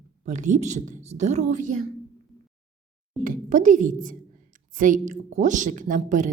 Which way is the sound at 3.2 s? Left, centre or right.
Right.